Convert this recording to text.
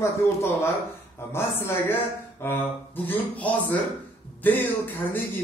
Hurmatli o'rtoqlar, man sizlarga bugun hozir Deyl Karnegi.